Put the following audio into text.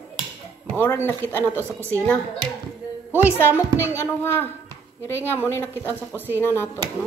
Maora ni nakita nato sa kusina. Huy, samok ning ano ha. Iri nga mo ni nakita sa kusina nato, no.